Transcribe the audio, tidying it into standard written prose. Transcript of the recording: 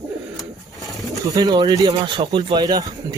তো friend, already আমার সকল পায়রা।